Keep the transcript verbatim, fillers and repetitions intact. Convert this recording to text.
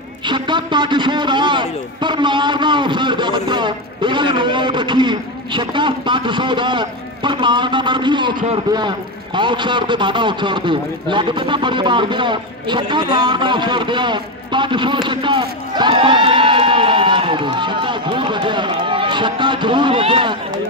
چھکا پنج سو دا، پر مارنا آف سائیڈ دا مترو، ایہہ گل نوٹ رکھی۔ چھکا پنج سو دا، پر مارنا میڈم جی آف سائیڈ تے آ، آف سائیڈ تے مارنا، آف سائیڈ تے۔ لگ تے تاں بڑے ماردے آ، چھکا مارنا آف سائیڈ تے آ۔ پنج سو چھکا، پر چھکا ضرور وجیا، چھکا ضرور وجیا۔